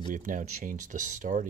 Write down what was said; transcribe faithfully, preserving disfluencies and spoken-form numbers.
We have now changed the start.